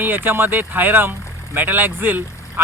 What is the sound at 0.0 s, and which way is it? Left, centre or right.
Speech, right.